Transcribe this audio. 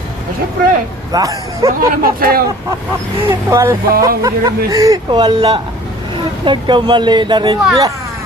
Ah, siyempre. Ano nga naman sa'yo? Wala. Ba, Jeremy. Wala. Nagkamali na rin siya.